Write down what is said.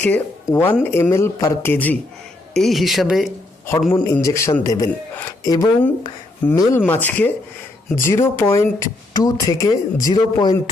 1 ml পার KG এই হিসাবে hormone injection দেবেন এবং মেল মাছকে 0.2 থেকে 0.